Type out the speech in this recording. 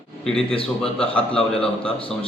पीडितेसोबत हात लावलेला होता. संशय.